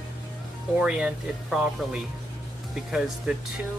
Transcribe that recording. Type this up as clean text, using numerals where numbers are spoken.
orient it properly, because the two